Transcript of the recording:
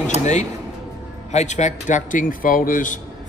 You need HVAC, ducting, folders,